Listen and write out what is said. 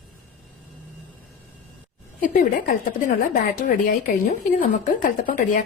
ഇപ്പൊ ഇവിടെ കൽത്തപ്പത്തിനുള്ള ബാറ്റർ റെഡിയായി കഴിഞ്ഞു. ഇനി നമുക്ക് കൽത്തപ്പം റെഡിയാക്കാൻ.